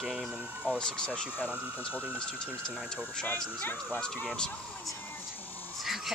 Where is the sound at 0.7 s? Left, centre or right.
Centre.